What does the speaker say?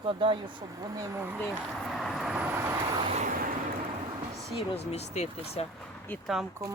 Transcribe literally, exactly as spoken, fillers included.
Складаю, щоб вони могли всі розміститися. І там.